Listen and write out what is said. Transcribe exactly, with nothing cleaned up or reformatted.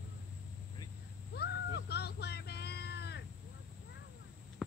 Ready? Woo! Go Claire Bear!